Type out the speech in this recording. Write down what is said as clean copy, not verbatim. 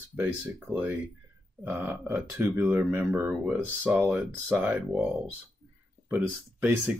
Basically a tubular member with solid side walls, but it's basically